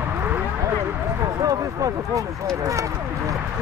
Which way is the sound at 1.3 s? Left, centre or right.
Right.